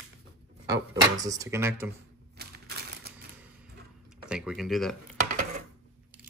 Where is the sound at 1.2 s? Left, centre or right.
Centre.